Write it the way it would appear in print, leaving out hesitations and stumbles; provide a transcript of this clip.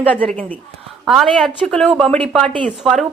జరిగింది. ఆలయ అర్చకులు బొమ్మిడిపాటి స్వరూప్.